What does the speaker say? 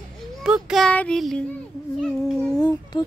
पुकार लूं।